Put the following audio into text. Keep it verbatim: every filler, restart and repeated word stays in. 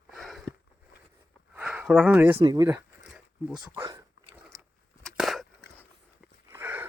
ওরা এখন রেস্ট নিক, বুঝলে, বসুক।